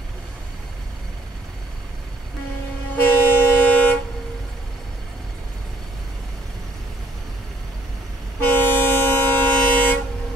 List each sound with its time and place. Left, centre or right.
3.0 s vehicle: left
8.5 s train: left